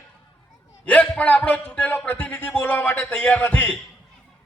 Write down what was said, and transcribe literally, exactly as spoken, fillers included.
એક પણ આપણો ચૂંટેલો પ્રતિનિધિ બોલવા માટે તૈયાર નથી.